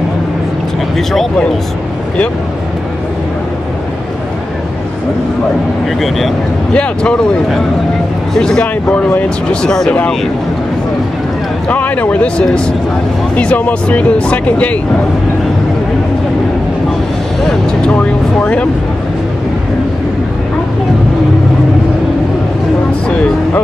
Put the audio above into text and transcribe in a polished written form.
These are all portals. Yep. You're good, yeah? Yeah, totally. Here's a guy in Borderlands who just started out. Neat. Oh, I know where this is. He's almost through the second gate. Yeah, tutorial for him. Let's see. Oh,